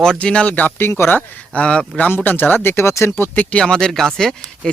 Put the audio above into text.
Original grafting করা rambutan চারা। দেখতে পাচ্ছেন প্রত্যেকটি আমাদের গাছে এই।